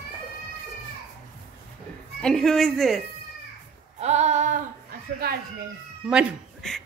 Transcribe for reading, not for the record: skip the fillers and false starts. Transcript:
And who is this? I forgot his name.